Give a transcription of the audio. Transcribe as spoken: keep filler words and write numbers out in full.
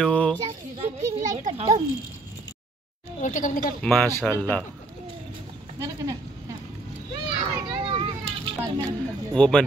Just looking like a dumb. माशाल्लाह। वो।